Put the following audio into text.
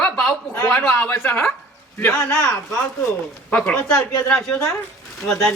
ભાવ પૂખવાનો આવે છે. હા, લ્યો. ના ના, ભાવ તો પકડો. 50 રૂપિયા જ રાખ્યો છે, વધારે.